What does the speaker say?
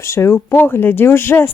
У погляді, у жестах.